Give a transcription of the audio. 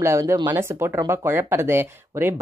வந்து மனசு போட்டு ரொம்ப குழப்பறது, ஒரே.